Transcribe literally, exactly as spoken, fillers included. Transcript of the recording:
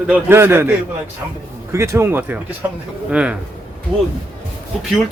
내가 누워서 네네네. 잘게 이러고 이렇게 자면 되거든요. 그게 최고인 것 같아요. 이렇게 자면 되고. 네. 뭐, 뭐 비올.